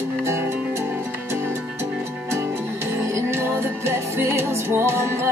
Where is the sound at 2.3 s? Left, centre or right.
Right.